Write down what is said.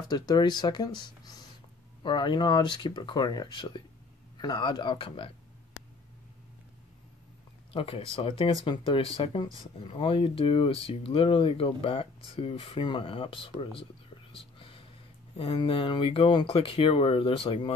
After 30 seconds, or you know, I'll just keep recording actually. Or no, I'll come back. Okay, so I think it's been 30 seconds, and all you do is you literally go back to FreeMyApps. Where is it? There it is. And then we go and click here where there's like